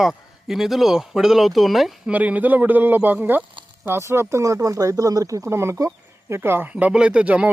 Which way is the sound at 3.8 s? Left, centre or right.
Right.